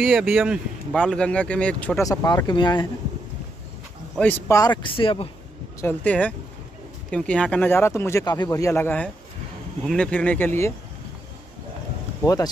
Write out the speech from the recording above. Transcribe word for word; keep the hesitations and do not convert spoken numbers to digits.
ये अभी हम बाल गंगा के में एक छोटा सा पार्क में आए हैं और इस पार्क से अब चलते हैं, क्योंकि यहाँ का नज़ारा तो मुझे काफ़ी बढ़िया लगा है घूमने फिरने के लिए बहुत अच्छा।